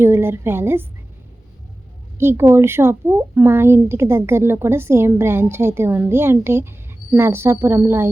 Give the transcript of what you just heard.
Jeweller palace. ఈ gold shop మా ఇంటికి దగ్గరలో కూడా సేమ్ బ్రాంచ్ అయితే ఉంది. అంటే నర్సాపురంలో.